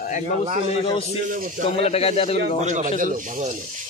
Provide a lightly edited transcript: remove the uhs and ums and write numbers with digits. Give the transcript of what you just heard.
এক বাবুর্চি এই বাবুর্চি কম্বলের টাকা দিয়ে এতক্ষণ।